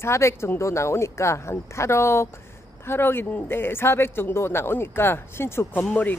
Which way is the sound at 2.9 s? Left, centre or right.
Left.